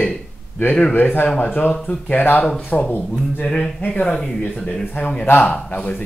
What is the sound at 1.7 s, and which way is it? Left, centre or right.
Speech, centre.